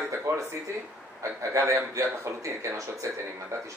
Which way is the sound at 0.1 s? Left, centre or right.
Right.